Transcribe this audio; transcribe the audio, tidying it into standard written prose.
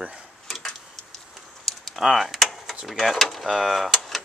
Alright, so we got